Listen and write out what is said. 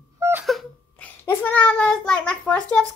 This one I was like my first day of